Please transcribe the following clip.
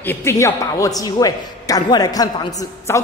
一定要把握机会，赶快来看房子，找。